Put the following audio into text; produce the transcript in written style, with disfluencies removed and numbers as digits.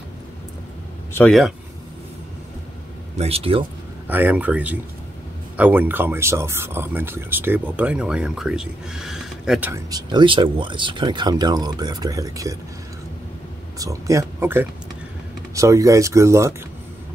So yeah, nice deal. I am crazy. I wouldn't call myself mentally unstable, but I know I am crazy at times. At least I was. Kind of calmed down a little bit after I had a kid. So, yeah, okay. So you guys, good luck.